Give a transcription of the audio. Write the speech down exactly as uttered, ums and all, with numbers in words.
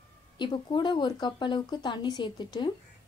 இப்போ கூட ஒரு கப் அளவுக்கு தண்ணி சேர்த்துட்டு.